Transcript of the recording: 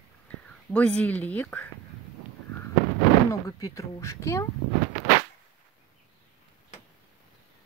Базилик, немного петрушки.